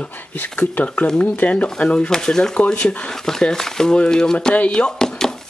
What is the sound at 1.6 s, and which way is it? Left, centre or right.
Speech, centre.